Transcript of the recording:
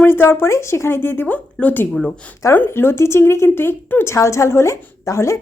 মরিচ দেওয়ার পরে সেখানে দিয়ে দিব লতিগুলো, কারণ লতি চিংড়ি কিন্তু একটু ঝাল ঝাল হলে তাহলে